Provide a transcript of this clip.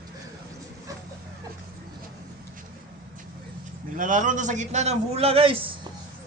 Naglalaro na sa gitna ng bula, guys.